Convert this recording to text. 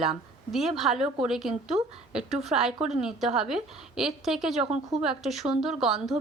দিয়ে ভালো করে কিন্তু একটু ফ্রাই করে নিতে হবে। এর থেকে যখন খুব একটা সুন্দর গন্ধ।